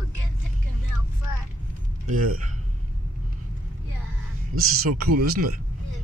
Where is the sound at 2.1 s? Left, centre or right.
Right.